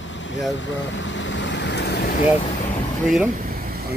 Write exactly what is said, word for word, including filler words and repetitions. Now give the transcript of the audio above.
We have, uh, we have freedom.